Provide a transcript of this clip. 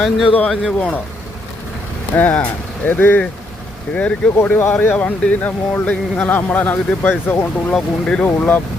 തോഞ്ഞു പോണോ. ഏത് ഇവർക്ക് കൊടി വാറിയ വണ്ടീന്റെ മുകളിൽ ഇങ്ങനെ നമ്മളെ നികുതി പൈസ കൊണ്ടുള്ള കുണ്ടിലുള്ള.